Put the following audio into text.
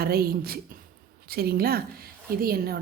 1/2 inch. சரிங்களா? இது என்னோட.